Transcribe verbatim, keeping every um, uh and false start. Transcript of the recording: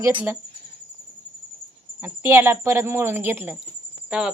घेतलं आणि तेलात परत मळून घेतलं. तवा.